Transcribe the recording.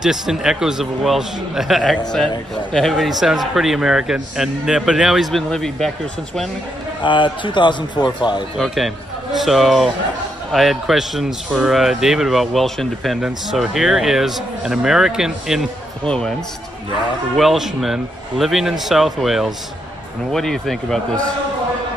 Distant echoes of a Welsh accent. But he sounds pretty American. But now he's been living back here since when? 2004-5. Okay. So I had questions for David about Welsh independence. So here is an American influenced Welshman living in South Wales. And what do you think about this?